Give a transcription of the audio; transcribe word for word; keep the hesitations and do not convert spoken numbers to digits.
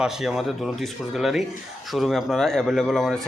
পাশেই আমাদের দুরন্ত স্পোর্টস গ্যালারি শোরুমে আপনারা অ্যাভেলেবল আমাদের।